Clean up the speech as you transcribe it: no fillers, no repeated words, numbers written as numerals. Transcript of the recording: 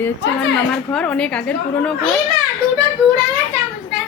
এই হচ্ছে আমার মামার ঘর, অনেক আগের পুরনো ঘর। দুটো দু রঙের চামচ।